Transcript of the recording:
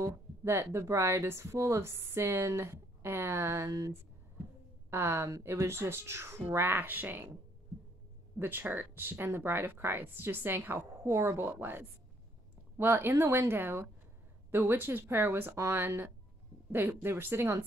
That the bride is full of sin, and it was just trashing the church and the bride of Christ, just saying how horrible it was. Well, in the window, the witch's prayer was on, they were sitting on